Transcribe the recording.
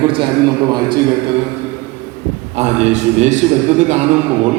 കുറിച്ചായിരുന്നു നമ്മൾ വായിച്ചു കേട്ടത്? യേശു വരുന്നത് കാണുമ്പോൾ.